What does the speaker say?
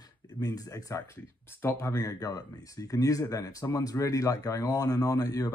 It means exactly, stop having a go at me. So you can use it then. If someone's really like going on and on at you